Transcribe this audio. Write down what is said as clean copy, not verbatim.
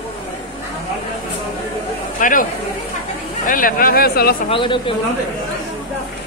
বাইদেউ, এই লেতেৰা হৈ আছে, অলপ চাফা কৰি দিয়ক টেবুল।